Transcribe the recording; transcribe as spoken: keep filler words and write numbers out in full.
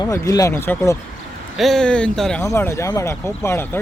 ખબર ગિલ્લાનો છકડો એ તારે આંબાડા જાંબાડા ખોપાડા.